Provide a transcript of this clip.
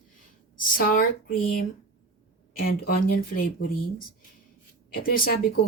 Sour cream and onion flavorings. Ito yung sabi ko.